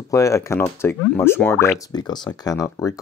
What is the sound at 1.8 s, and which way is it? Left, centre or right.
Speech, left.